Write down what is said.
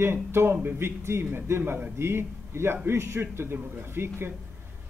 Tombent victimes des maladies, il y a une chute démographique.